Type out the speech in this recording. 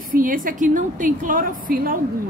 Enfim, esse aqui não tem clorofila alguma.